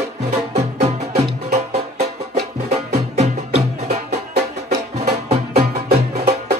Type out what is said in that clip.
(no speech)